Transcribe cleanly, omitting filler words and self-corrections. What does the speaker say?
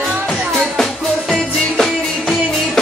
Che tu corteggi chi ritieni.